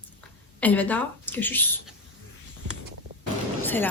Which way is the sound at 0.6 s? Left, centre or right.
Centre.